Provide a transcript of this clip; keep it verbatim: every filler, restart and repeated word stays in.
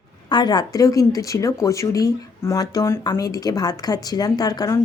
আর রাত্রেও কিন্তু ছিল কচুরি, মটন। আমি এদিকে ভাত খাচ্ছিলাম, তার কারণ।